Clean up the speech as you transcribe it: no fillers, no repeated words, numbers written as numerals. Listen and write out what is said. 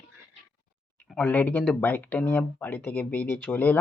Already কিন্তু বাইকটা নিয়ে বাড়ি থেকে বেরিয়ে চলে এলাম।